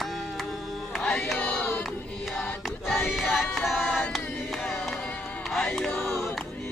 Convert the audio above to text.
Ayo dunia tutaiacha dunia. Ayo dunia.